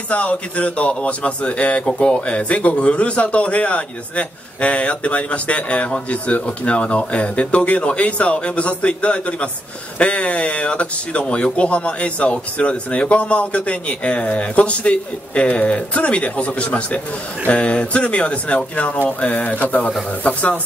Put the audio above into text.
サー沖鶴と申します。ここ、全国ふるさとフェアにですね、やってまいりまして、本日沖縄の、伝統芸能エイサーを演舞させていただいております。私ども横浜エイサー沖鶴はですね、横浜を拠点に、今年で、鶴見で発足しまして、鶴見はですね、沖縄の方々がたくさん。